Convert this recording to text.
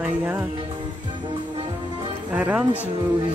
Я оранжевую.